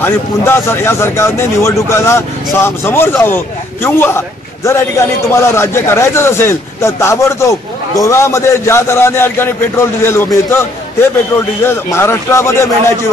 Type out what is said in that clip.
आणि पुन्हा या सरकारने निवडणुकांना समोर जावं किंवा जर या ठिकाणी तुम्हाला राज्य करायचंच असेल तर ताबडतोब गोव्यामध्ये ज्या दराने या ठिकाणी पेट्रोल डिझेल मिळतं ते पेट्रोल डिझेल महाराष्ट्रामध्ये मिळण्याची.